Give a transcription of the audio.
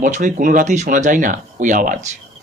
বছরের কোনো রাতেই শোনা যায় না ওই আওয়াজ।